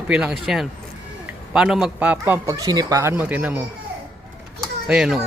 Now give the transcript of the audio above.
Pilang yan. Paano magpapump pag sinipaan mo, tingnan mo. Ayan o.